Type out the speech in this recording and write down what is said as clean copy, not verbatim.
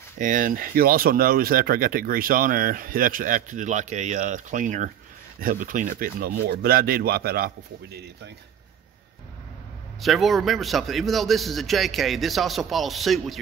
And you'll also notice after I got that grease on there, it actually acted like a cleaner. It helped me clean that fitting a little more. But I did wipe that off before we did anything. So everyone remember something. Even though this is a JK, this also follows suit with your